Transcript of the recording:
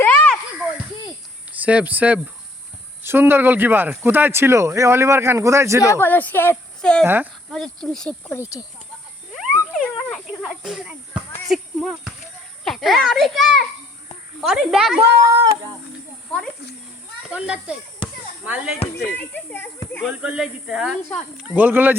Save save, সুন্দর goalkeeper. কোথায় ছিল এই অলিভার খান? কোথায় ছিল? বলো, সেভ সেভ। হ্যাঁ? আমাদের তুমি সেভ করেছে। মারলেই জিতে, গোল করলেই জিতে। হ্যাঁ। গোল করলে।